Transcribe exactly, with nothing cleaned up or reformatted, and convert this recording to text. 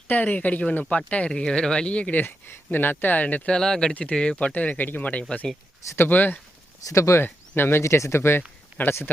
பட்டை இருக்கு கடிக்க வேணும், பட்டை இருக்குது, வேறு வழியே கிடையாது. இந்த நத்தை நெத்தெல்லாம் கடிச்சிட்டு பட்டை கடிக்க மாட்டாங்க பசங்க. சித்தப்பு சித்தப்பு, நான் மேய்ஞ்சிட்டேன் சித்தப்பு, நட சித்தப்பு.